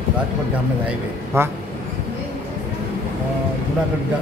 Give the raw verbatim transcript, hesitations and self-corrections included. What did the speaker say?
Rajkot Jamnagar highway. હા. જુનાગઢ.